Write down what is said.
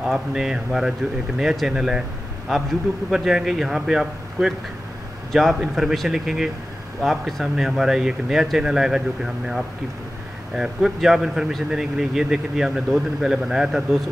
आपने हमारा जो एक नया चैनल है, आप यूट्यूब के ऊपर जाएंगे, यहाँ पे आप quick job information लिखेंगे तो आपके सामने हमारा ये एक नया चैनल आएगा जो कि हमने आपकी quick job information देने के लिए, ये देखें जी हमने 2 दिन पहले बनाया था, 200।